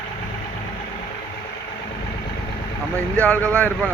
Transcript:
நம்ம இந்திய ஆட்கள் தான் இருப்பாங்க.